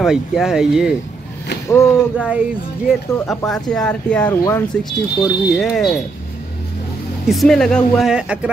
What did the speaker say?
भाई क्या है ये? ओ गाइस ये तो अपाचे RTR 164 भी है। इसमें लगा हुआ है।